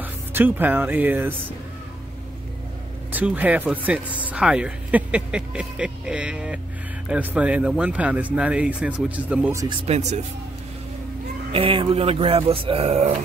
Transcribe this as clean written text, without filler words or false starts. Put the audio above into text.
2 pound is 2 half a cents higher. That's funny. And the 1 pound is 98 cents, which is the most expensive. And we're gonna grab us.